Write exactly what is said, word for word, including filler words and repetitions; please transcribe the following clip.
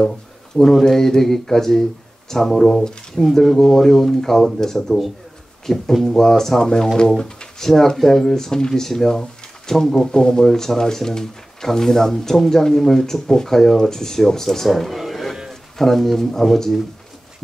오늘에 이르기까지 참으로 힘들고 어려운 가운데서도 기쁨과 사명으로 신학대학을 섬기시며 천국복음을 전하시는 강미남 총장님을 축복하여 주시옵소서. 하나님 아버지.